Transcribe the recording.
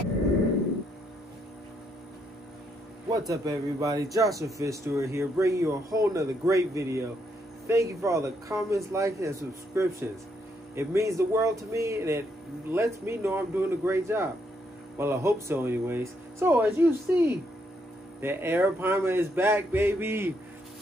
What's up, everybody? Joshua Fish Stewart here, bringing you a whole nother great video. Thank you for all the comments, likes, and subscriptions. It means the world to me, and it lets me know I'm doing a great job. Well, I hope so anyways. So, as you see, the Arapaima is back, baby.